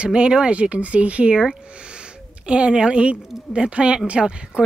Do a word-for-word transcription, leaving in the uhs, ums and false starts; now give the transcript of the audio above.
Tomato, as you can see here, and they'll eat the plant until, of course,